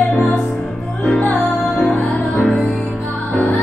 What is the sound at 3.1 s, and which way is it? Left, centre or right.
Music, left.